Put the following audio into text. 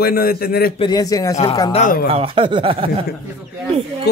Bueno de tener experiencia en hacer candado, va.